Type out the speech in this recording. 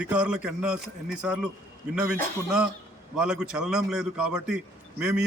అధికారులకు ఎన్నిసార్లు విన్నవించుకున్నా వాళ్ళకు చలనం లేదు. కాబట్టి మేము.